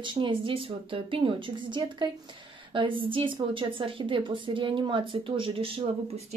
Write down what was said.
Точнее, здесь вот пенечек с деткой. Здесь, получается, орхидея после реанимации тоже решила выпустить.